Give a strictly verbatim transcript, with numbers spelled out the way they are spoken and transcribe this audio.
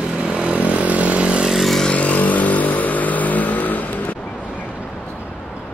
(no speech)